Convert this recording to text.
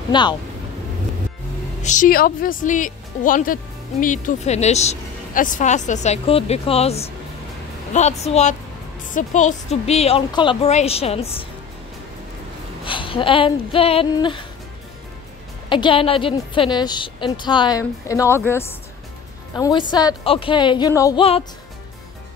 Now, she obviously wanted me to finish as fast as I could because that's what's supposed to be on collaborations. And then again, I didn't finish in time in August. And we said, okay, you know what?